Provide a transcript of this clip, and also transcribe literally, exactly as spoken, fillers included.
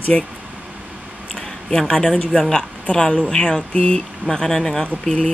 Yang kadang juga nggak terlalu healthy makanan yang aku pilih.